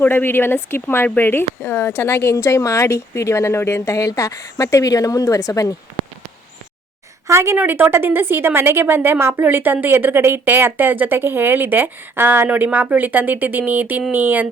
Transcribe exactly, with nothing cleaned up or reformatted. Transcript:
ಕೂಡ ವಿಡಿಯೋನ ಸ್ಕಿಪ್ ಮಾಡಬೇಡಿ, ಚೆನ್ನಾಗಿ ಎಂಜಾಯ್ ಮಾಡಿ ವಿಡಿಯೋನ ನೋಡಿ ಅಂತ ಹೇಳ್ತಾ ಮತ್ತೆ ವಿಡಿಯೋನ ಮುಂದುವರಿಸೋ ಬನ್ನಿ. ಹಾಗೆ ನೋಡಿ, ತೋಟದಿಂದ ಸೀದಾ ಮನೆಗೆ ಬಂದೆ. ಮಾಪ್ಳುಳಿ ತಂದು ಎದುರುಗಡೆ ಇಟ್ಟೆ. ಅತ್ತೆ ಜೊತೆಗೆ ಹೇಳಿದೆ, ನೋಡಿ ಮಾಪ್ಳುಳಿ ತಂದಿಟ್ಟಿದ್ದೀನಿ ತಿನ್ನಿ ಅಂತ.